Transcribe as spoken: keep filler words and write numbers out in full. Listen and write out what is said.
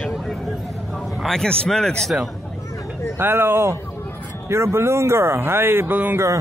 I can smell it still. Hello. You're a balloon girl. Hi, balloon girl.